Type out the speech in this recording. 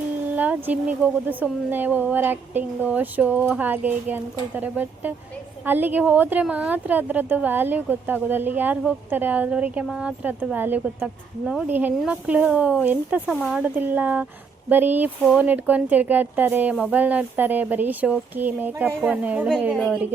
ಜಿಮ್ಮಿಗೆ ಹೋಗೋದು ಸುಮ್ಮನೆ over acting, show, ಹಾಗೆ ಹೀಗೆ ಅಂದ್ಕೊಳ್ತಾರೆ. ಬಟ್ ಅಲ್ಲಿಗೆ ಹೋದರೆ ಮಾತ್ರ ಅದರದ್ದು ವ್ಯಾಲ್ಯೂ ಗೊತ್ತಾಗೋದು. ಅಲ್ಲಿಗೆ ಯಾರು ಹೋಗ್ತಾರೆ ಅವರಿಗೆ ಮಾತ್ರ ಅದು ವ್ಯಾಲ್ಯೂ ಗೊತ್ತಾಗ್ತದೆ. ನೋಡಿ, ಹೆಣ್ಮಕ್ಳು ಎಂತ ಸಹ ಮಾಡೋದಿಲ್ಲ, ಬರೀ ಫೋನ್ ಹಿಡ್ಕೊಂಡು ತಿರ್ಗಾಡ್ತಾರೆ, ಮೊಬೈಲ್ ನೋಡ್ತಾರೆ, ಬರೀ ಶೋಕಿ, ಮೇಕಪ್ ಅನ್ನೋ ಹೇಳುವವರಿಗೆ.